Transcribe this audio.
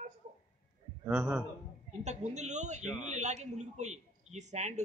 ఆహా. ఇంతకు ముందులో ఇల్లు ఇలాగే మునిగిపోయి ఈ శాండ్.